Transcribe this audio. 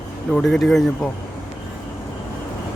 Load കയറ്റി കഴിഞ്ഞപ്പോൾ.